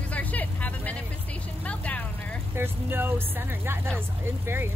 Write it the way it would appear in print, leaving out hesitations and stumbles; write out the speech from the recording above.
Lose our shit, have a manifestation meltdown, or there's no centering. That is very